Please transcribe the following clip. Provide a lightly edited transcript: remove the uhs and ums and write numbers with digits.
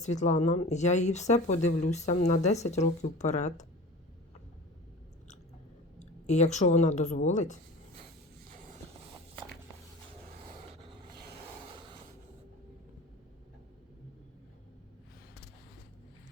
Світлана, я їй все подивлюся на 10 років вперед. І якщо вона дозволить.